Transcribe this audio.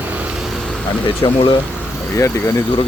आणि ह्याच्यामुळं या ठिकाणी दुर्ग.